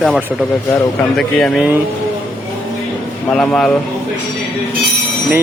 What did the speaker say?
আমার ছোট কাকার, ওখান থেকে আমি মালামাল নিই।